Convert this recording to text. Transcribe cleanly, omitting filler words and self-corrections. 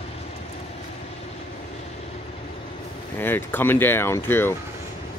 And it's coming down too.